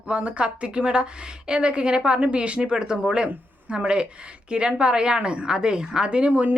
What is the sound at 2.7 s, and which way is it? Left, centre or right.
A woman's voice, centre.